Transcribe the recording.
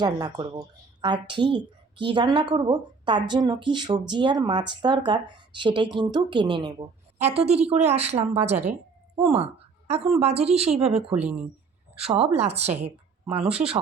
রান্না করব। আর ঠিক কী রান্না করব তার জন্য কি সবজি আর মাছ দরকার সেটাই কিন্তু কিনে নেব। এত দেরি করে আসলাম বাজারে, ও মা, এখন বাজারই সেইভাবে খোলেনি, সব লাট সাহেব মানুষের।